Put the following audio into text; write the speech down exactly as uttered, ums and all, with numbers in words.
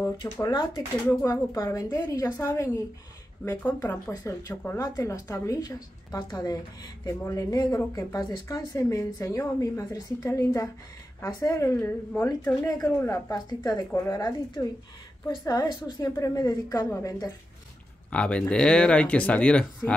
Chocolate que luego hago para vender y ya saben, y me compran pues el chocolate, las tablillas, pasta de, de mole negro, que en paz descanse, me enseñó mi madrecita linda a hacer el molito negro, la pastita de coloradito, y pues a eso siempre me he dedicado a vender. A vender, hay que salir. Sí.